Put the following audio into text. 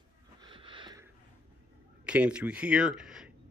Came through here.